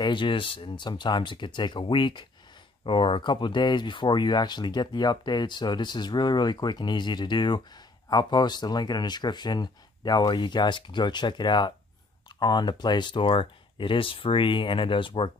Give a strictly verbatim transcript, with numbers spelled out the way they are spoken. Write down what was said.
Stages, and sometimes it could take a week or a couple of days before you actually get the update. So this is really, really quick and easy to do. I'll post the link in the description. That way you guys can go check it out on the Play Store. It is free and it does work.